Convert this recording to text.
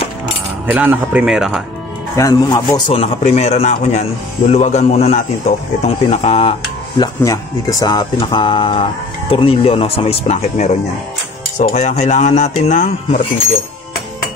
Kailangan naka-primera ka. Yan mga boss, so naka-primera na ako niyan. Luluwagan muna natin to. Itong pinaka lock niya dito sa pinaka tornilyo, no, sa may sprocket meron yan. So kaya kailangan natin ng martilyo.